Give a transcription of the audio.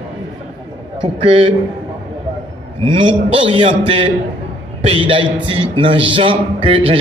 Pou ke nou oryante peyi Dayiti nan jan ke Jean.